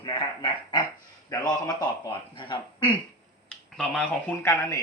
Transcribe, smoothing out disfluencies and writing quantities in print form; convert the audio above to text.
นะฮะนะอ่ะเดี๋ยวรอเขามาตอบก่อนนะครับ ต่อมาของคุณการอเน